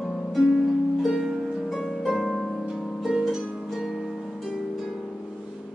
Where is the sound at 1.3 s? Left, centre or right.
Centre.